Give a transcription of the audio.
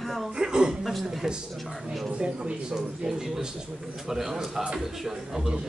How much the pet will charge. If you just put it on top, it should a little.